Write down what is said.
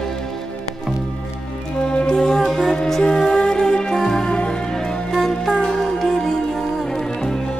Dia bercerita tentang dirinya.